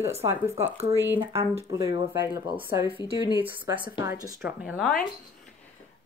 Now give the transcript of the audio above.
Looks like we've got green and blue available, so if you do need to specify, just drop me a line.